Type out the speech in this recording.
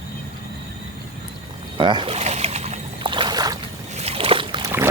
นะ